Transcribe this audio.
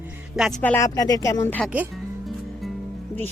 গাছপালা আপনাদের কেমন থাকে?